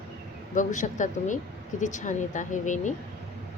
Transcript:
बघू शकता तुम्ही किती छान येत आहे वेणी.